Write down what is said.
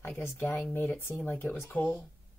I guess gang made it seem like it was cool.